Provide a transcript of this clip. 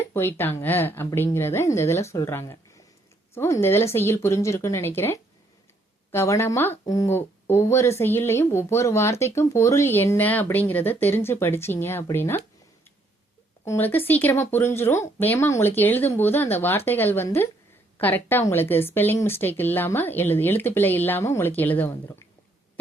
போயிட்டாங்க அப்படிங்கிறத இந்த இதில் சொல்கிறாங்க. ஸோ இந்த இதில் செய்யுள் புரிஞ்சிருக்குன்னு நினைக்கிறேன். கவனமாக உங்கள் ஒவ்வொரு செய்யுள்லையும் ஒவ்வொரு வார்த்தைக்கும் பொருள் என்ன அப்படிங்கிறத தெரிஞ்சு படிச்சீங்க அப்படின்னா உங்களுக்கு சீக்கிரமாக புரிஞ்சிரும். வேகமாக உங்களுக்கு எழுதும்போது அந்த வார்த்தைகள் வந்து கரெக்டாக உங்களுக்கு ஸ்பெல்லிங் மிஸ்டேக் இல்லாமல் எழுத்து பிழை இல்லாமல் உங்களுக்கு எழுத வந்துடும்.